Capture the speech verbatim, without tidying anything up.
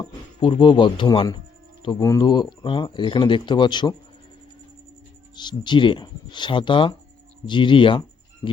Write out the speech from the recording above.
পূর্ব বর্ধমান। তো বন্ধুরা, এখানে দেখতে পাচ্ছ জিরে সাদা জিরিয়া।